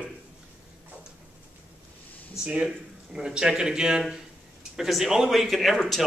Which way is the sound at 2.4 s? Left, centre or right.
Centre.